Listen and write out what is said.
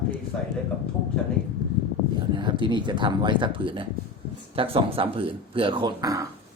ที่ใส่ได้กับทุกชนิด เดี๋ยวนะครับที่นี่จะทำไว้สักผืนนะ สักสองสามผืนเผื่อคน